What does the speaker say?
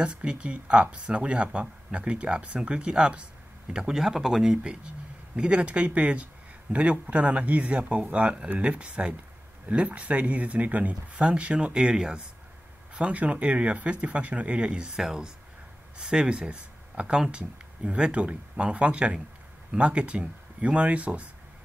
Just click apps. Nakuja hapa na click apps. Na click apps, nitakuja hapa hapa kwenye hii page. Nikija katika hii page, nitakuja kukutana na hizi hapa left side. Left side hizi zinaitwa ni functional areas. Functional area, first functional area is sales, services, accounting, inventory, manufacturing, marketing, human resource.